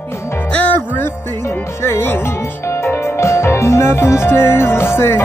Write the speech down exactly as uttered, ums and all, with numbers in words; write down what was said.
Everything will change. Nothing stays the same.